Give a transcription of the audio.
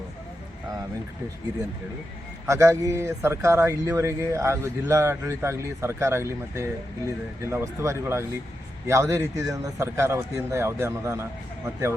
ವೆಂಕಟೇಶ್ ಗಿರಿ ಅಂತೇಳಿ. ಹಾಗಾಗಿ ಸರ್ಕಾರ ಇಲ್ಲಿವರೆಗೆ ಹಾಗೂ ಜಿಲ್ಲಾಡಳಿತ ಆಗಲಿ, ಸರ್ಕಾರ ಆಗಲಿ, ಮತ್ತು ಇಲ್ಲಿ ಜಿಲ್ಲಾ ಉಸ್ತುವಾರಿಗಳಾಗಲಿ, ಯಾವುದೇ ರೀತಿಯಿಂದ ಸರ್ಕಾರ ವತಿಯಿಂದ ಯಾವುದೇ ಅನುದಾನ ಮತ್ತು.